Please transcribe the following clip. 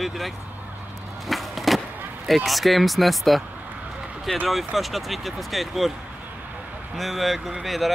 Direkt. X-Games nästa. Okej, drar vi första tricket på skateboard. Nu går vi vidare.